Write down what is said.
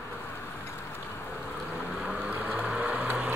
(no speech)